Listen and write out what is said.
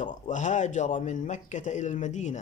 وهاجر من مكة إلى المدينة.